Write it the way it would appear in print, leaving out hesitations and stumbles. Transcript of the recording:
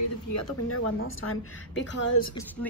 The view out the window one last time because it's